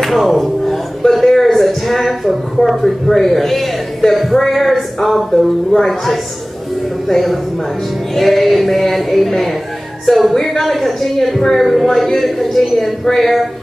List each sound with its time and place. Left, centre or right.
0.0 s speech: centre
10.3 s a man's voice: centre
10.6 s speech: centre